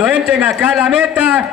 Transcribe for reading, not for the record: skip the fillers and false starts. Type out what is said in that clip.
Entren acá a la meta.